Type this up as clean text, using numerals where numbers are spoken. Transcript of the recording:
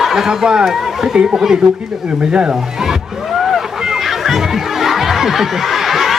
นะครับว่าพี่ตีปกติดูคลิปอย่างอื่นไม่ใช่เหรอ?